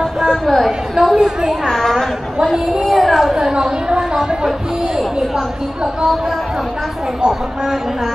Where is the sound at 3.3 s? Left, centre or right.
Centre.